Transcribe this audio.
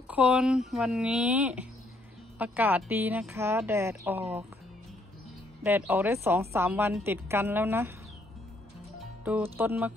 คนวันนี้ อากาศดีนะคะแดดออก แดดออกได้2-3 วันติดกันแล้วนะ ดูต้นมะ